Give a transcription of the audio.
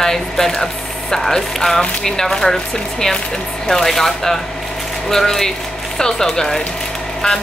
I's been obsessed. We never heard of TimTams until I got the literally so, so good.